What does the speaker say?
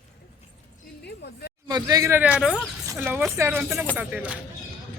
ಇಲ್ಲಿ ಮದ್ವೆಗಿರೋರು ಯಾರು, ಲವರ್ಸ್ ಯಾರು ಅಂತಾನೆ ಗೊತ್ತಾಗ್ತಿಲ್ಲ.